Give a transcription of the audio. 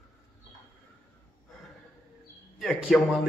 E aqui é uma